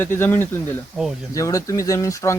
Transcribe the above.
ते जमिनीतून दिलं. हो, जमीन. जेवढं तुम्ही जमीन स्ट्रॉंग.